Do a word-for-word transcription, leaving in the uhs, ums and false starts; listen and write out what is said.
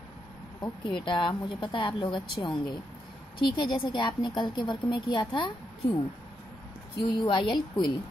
Okay बेटा, मुझे पता है आप लोग अच्छे होंगे। ठीक है, जैसे कि आपने कल के वर्क में किया था Q Q U I L quill.